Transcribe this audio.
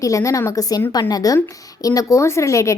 நமக்கு சென்ட் பண்ணது. இந்த கோர்ஸ் ரிலேட்டட்.